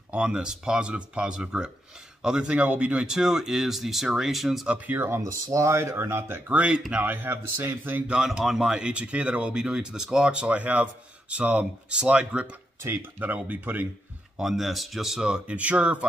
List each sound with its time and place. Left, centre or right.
0.1 s speech: centre
3.1 s speech: centre
4.9 s speech: right
5.2 s speech: right
6.5 s speech: right
7.0 s a man's voice: right
8.5 s speech: centre
12.8 s speech: right
13.2 s a man's voice: right
14.3 s speech: centre
15.2 s speech: right